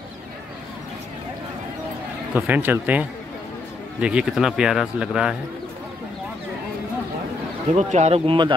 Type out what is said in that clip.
तो फ्रेंड चलते हैं, देखिए कितना प्यारा सा लग रहा है। देखो चारों गुम्बद।